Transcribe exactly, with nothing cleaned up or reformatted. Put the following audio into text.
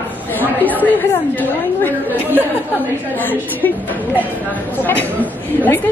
You see what I'm dealing with?